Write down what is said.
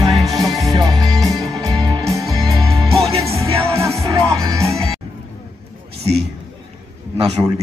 Знаем, что все будет сделано в срок. Всей нашего.